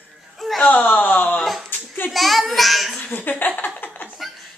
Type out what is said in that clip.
Oh, good kisses.